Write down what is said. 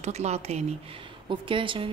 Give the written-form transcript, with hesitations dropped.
تطلع تاني. وبكده يا شباب.